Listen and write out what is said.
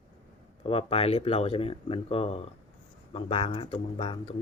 เพราะว่าปลายเล็บเราใช่ไหมมันก็ บางๆฮะตรงบางๆตรง